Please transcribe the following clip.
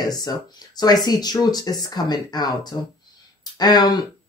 So I see truth is coming out.